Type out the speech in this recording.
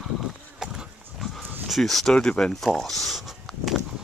去 Sturtevant Falls。